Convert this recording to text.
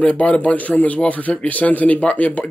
But I bought a bunch from him as well for 50 cents, and he bought me a